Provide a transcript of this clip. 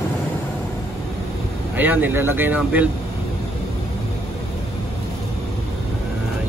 Ayan, nilalagay na ang belt.